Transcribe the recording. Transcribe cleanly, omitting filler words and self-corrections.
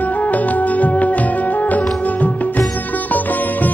(no speech)